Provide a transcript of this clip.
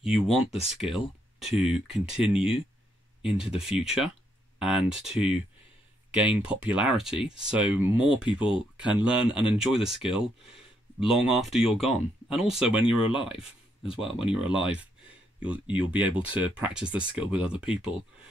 You want the skill to continue into the future and to gain popularity so more people can learn and enjoy the skill long after you're gone. And also when you're alive as well. When you're alive, you'll be able to practice the skill with other people.